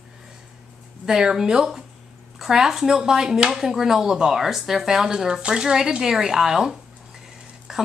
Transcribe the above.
They're Kraft Milk Bite milk and granola bars. They're found in the refrigerated dairy aisle. Come